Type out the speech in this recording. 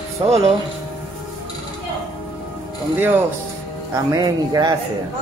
Solo. Con Dios. Amén y gracias.